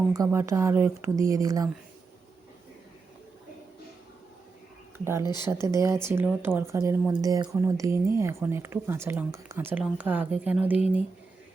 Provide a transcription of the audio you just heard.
লঙ্কা বাটা আরও একটু দিয়ে দিলাম। ডালের সাথে দেওয়া ছিল, তরকারির মধ্যে এখনও দিইনি। এখন একটু কাঁচা লঙ্কা আগে কেন দিইনি?